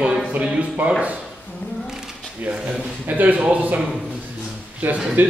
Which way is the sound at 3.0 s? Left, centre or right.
Right.